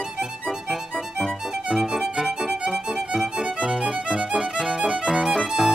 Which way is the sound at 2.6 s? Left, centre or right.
Centre.